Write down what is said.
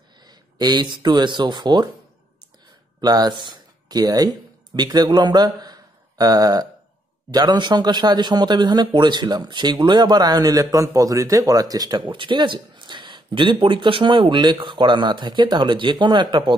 H2SO4 plus KI। বিক্রিয়াগুলো আমরা জারণ সংখ্যার সাহায্যে সমতা বিধানে করেছিলাম, সেইগুলোই আবার আয়ন ইলেকট্রন পদ্ধতিতে করার চেষ্টা করছি, ঠিক আছে? যদি পরীক্ষার সময় উল্লেখ করা না থাকে তাহলে যে কোনো একটা।